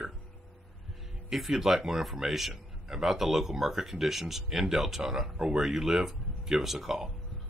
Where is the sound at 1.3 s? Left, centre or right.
Centre.